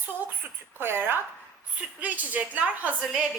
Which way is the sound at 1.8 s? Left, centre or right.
Right.